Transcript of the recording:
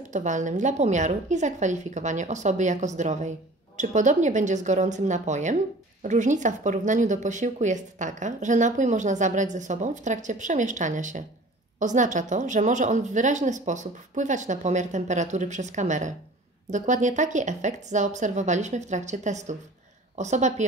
Akceptowalnym dla pomiaru i zakwalifikowania osoby jako zdrowej. Czy podobnie będzie z gorącym napojem? Różnica w porównaniu do posiłku jest taka, że napój można zabrać ze sobą w trakcie przemieszczania się. Oznacza to, że może on w wyraźny sposób wpływać na pomiar temperatury przez kamerę. Dokładnie taki efekt zaobserwowaliśmy w trakcie testów. Osoba